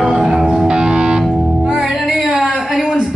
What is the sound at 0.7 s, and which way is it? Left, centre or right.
Music, right.